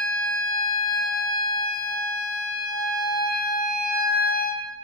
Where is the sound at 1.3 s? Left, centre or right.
Centre.